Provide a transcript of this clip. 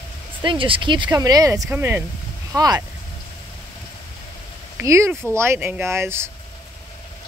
This thing just keeps coming in. It's coming in hot. Beautiful lightning, guys.